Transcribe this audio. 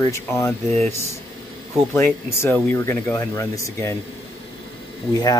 On this cool plate, and so we were going to go ahead and run this again. We have